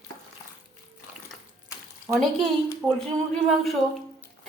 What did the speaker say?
অনেকেই পোলট্রি মুরগির মাংস।